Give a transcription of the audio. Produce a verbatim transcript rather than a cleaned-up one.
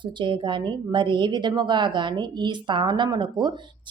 గాని మరే విధముగా గాని ఈ స్థానమునకు.